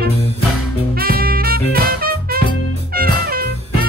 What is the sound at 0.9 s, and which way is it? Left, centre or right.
Music, right.